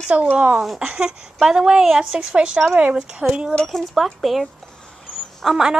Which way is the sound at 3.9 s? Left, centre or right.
Centre.